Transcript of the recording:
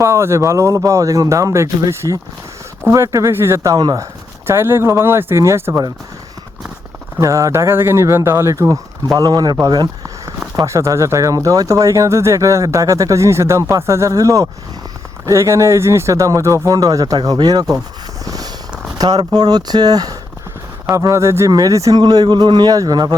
পাওয়া যায়, ভালো ভালো পাওয়া যায়, কিন্তু দামটা একটু বেশি, খুব একটা বেশি যে তাও না। চাইলে এগুলো বাংলাদেশ থেকে নিয়ে আসতে পারেন, ঢাকা থেকে নেবেন তাহলে একটু ভালো মানের পাবেন 5-7 হাজার টাকার মধ্যে। হয়তো বা এখানে যদি একটা ঢাকাতে একটা জিনিসের দাম 5,000 হইলো, এখানে এই জিনিসটার দাম হয়তো 15,000 টাকা হবে এরকম। তারপর হচ্ছে আপনাদের যে মেডিসিনগুলো এগুলো নিয়ে আসবেন। আপনার।